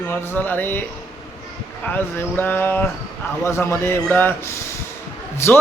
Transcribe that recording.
म्हणत असाल, अरे आज एवढा आवाजामध्ये एवढा जोर.